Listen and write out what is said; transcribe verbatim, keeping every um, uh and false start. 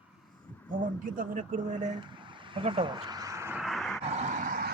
ആ വണ്ടി എന്താ അങ്ങനെ മേലെ കേട്ടോ.